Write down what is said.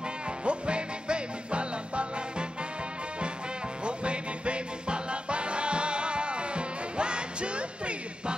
Oh baby, baby, balla balla. Oh baby, baby, balla balla. 1, 2, 3, balla.